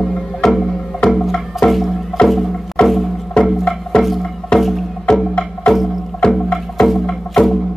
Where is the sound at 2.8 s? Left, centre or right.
Centre.